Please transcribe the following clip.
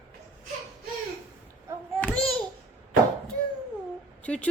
Cucu.